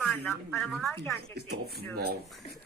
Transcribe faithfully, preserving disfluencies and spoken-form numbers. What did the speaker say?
Aramalar gerçekleştiriyoruz. Estağfurullah.